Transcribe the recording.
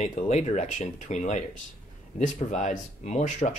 The lay direction between layers. This provides more structure.